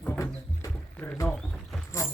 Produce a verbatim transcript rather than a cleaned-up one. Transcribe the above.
No, no.